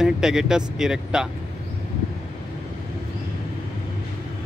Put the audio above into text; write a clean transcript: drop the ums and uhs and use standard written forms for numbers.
हैं टैगेटस इरेक्टा।